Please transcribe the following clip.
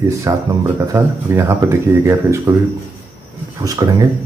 ये 7 नंबर का था। अब यहाँ पर देखिए ये गैप है, इसको भी पुश करेंगे।